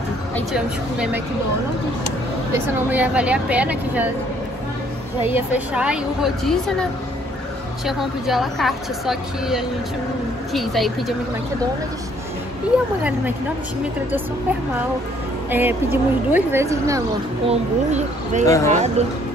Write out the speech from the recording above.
Aí tivemos que comer McDonald's, porque senão não ia valer a pena, que já ia fechar. E o rodízio, né? Tinha como pedir à la carte, só que a gente não quis. Aí pedimos McDonald's. E a mulher do McDonald's me tratou super mal. É, pedimos duas vezes, né, amor? O hambúrguer veio errado.